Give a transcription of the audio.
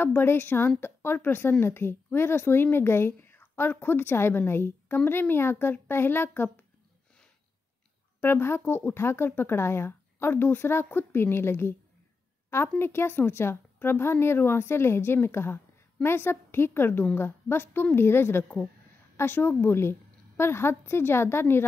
अब बड़े शांत और प्रसन्न थे। वे रसोई में गए और खुद चाय बनाई। कमरे में आकर पहला कप प्रभा को उठाकर पकड़ाया और दूसरा खुद पीने लगे। आपने क्या सोचा? प्रभा ने रुआंसे लहजे में कहा। मैं सब ठीक कर दूंगा, बस तुम धीरज रखो। अशोक बोले, पर हद से ज़्यादा।